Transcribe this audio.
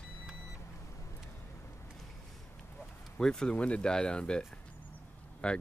Wait for the wind to die down a bit. All right.